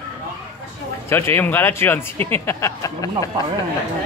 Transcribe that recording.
Cov tsev mus nqa dab tsi los ntxiv.